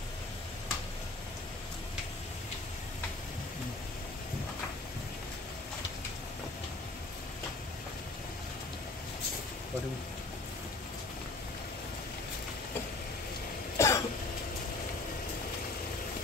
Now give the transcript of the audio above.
Waduh.